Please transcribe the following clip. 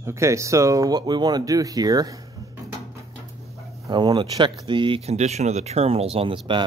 Okay, so what we want to do here, I want to check the condition of the terminals on this battery.